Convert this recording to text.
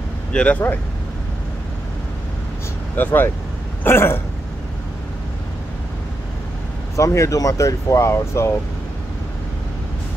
Yeah, that's right. That's right. So I'm here doing my 34 hours. So.